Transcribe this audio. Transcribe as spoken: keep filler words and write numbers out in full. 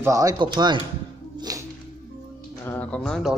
Vỏ cục thôi. À, còn nói đồ.